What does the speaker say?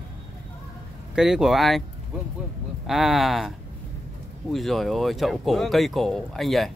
Cây đấy của ai? Vương. À. Ui giời ơi, chậu cổ, cây cổ anh nhỉ.